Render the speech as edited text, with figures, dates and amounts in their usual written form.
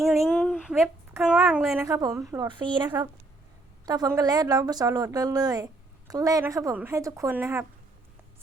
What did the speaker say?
ลิงก์เว็บข้างล่างเลยนะครับผมโหลดฟรีนะครับ ถ้าพร้อมกันแล้วเราไปสอนโหลดกันเลยขั้นแรกนะครับผมให้ทุกคนนะครับ